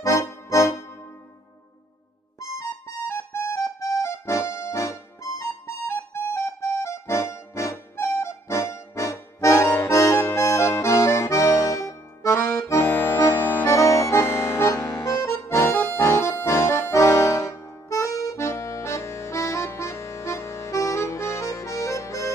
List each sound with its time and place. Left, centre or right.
0.0 s music: left
3.1 s music: left
13.7 s accordion: left
15.4 s accordion: left